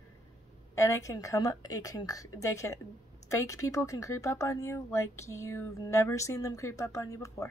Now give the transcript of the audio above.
And it can come up, fake people can creep up on you like you've never seen them creep up on you before.